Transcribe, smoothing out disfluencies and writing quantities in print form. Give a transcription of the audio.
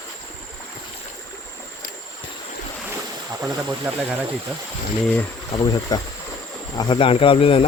आपण आता पोहोचले आपल्या घराच्या इथं आणि हा बघू शकता, असा दांडका लावलेला आहे ना.